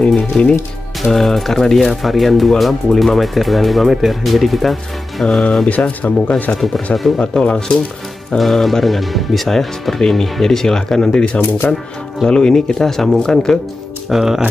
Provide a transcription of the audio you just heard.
Ini karena dia varian dua lampu 5 meter dan 5 meter, jadi kita bisa sambungkan satu persatu atau langsung barengan, bisa ya seperti ini. Jadi silahkan nanti disambungkan. Lalu ini kita sambungkan ke